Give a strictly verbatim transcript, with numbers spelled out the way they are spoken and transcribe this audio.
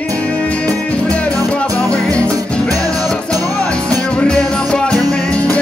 Время позабыть, время разорвать и время полюбить.